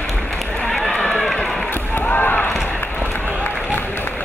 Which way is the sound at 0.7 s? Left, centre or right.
Centre.